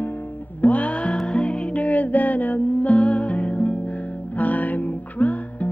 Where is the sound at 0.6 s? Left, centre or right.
Left.